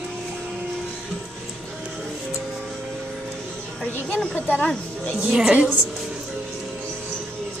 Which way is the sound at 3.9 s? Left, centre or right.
Left.